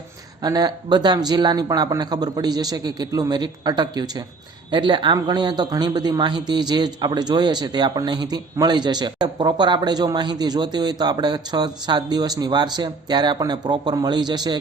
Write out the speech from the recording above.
અને બધા જિલ્લાની પણ આપણને ખબર પડી જશે કે કેટલું મેરિટ અટક્યું છે. એટલે આમ ગણીએ તો ઘણી બધી માહિતી જે આપણે જોઈએ છે તે આપણને અહીંથી મળી જશે. પ્રોપર આપણે જો માહિતી જોતી હોય તો આપણે 6-7 દિવસની વાર છે, ત્યારે આપણને પ્રોપર મળી જશે.